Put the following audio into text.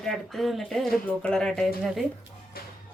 അടുത്ത് വന്നിട്ട് ഒരു ബ്ലൂ കളറായിട്ട് വരുന്നത്.